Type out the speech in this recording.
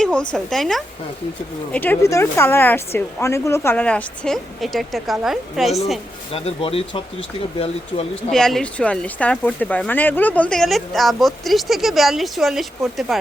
Wholesale, তাই না? হ্যাঁ, 300 টাকা। এটার ভিতর কালার আসছে, অনেকগুলো কালার আসছে। এটা একটা colour, price same. যাদের বডি 36 থেকে 42 44। 42 44 তারা পড়তে পারে, মানে এগুলো বলতে গেলে 32 থেকে 42 44 পড়তে পারবে।